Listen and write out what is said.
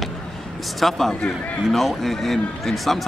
It's tough out here, you know, and sometimes.